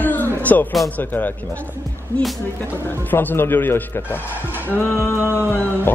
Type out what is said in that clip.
そう、フランスから来ました。ニース行ったことある。フランスの料理美味しかった？うーん。